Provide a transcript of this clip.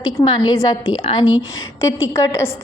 मानले जाते आणि ते तिखट असते.